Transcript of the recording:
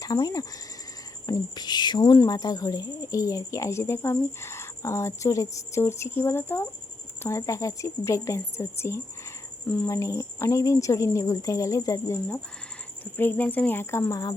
থামাই না, মানে ভীষণ মাথা ঘোরে, এই আর কি। আর যে দেখো আমি চড়ছি, কী বলো তো, তোমাদের দেখাচ্ছি, ব্রেক ড্যান্স চড়ছি। মানে অনেক দিন চড়িনি বলতে গেলে, যার জন্য। তো ব্রেক ড্যান্স আমি একা, মা।